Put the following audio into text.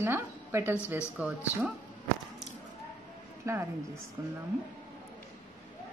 Petals వేసుకోవచ్చు. ఇట్లా arrange చేసుకుందాము.